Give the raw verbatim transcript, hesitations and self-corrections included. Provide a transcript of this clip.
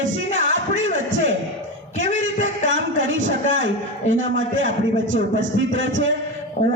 બેસીને આપણી વચ્ચે કેવી રીતે કામ કરી શકાય એના માટે આપણી વચ્ચે ઉપસ્થિત રહે છે. હું.